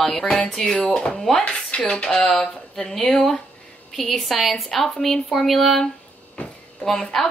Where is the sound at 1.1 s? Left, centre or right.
Centre.